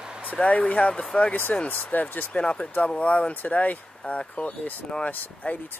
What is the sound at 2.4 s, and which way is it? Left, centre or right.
Speech, left.